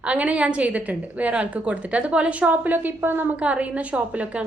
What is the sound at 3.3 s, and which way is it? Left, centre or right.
A woman's voice, right.